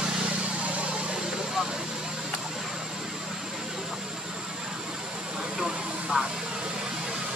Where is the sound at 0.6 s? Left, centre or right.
Right.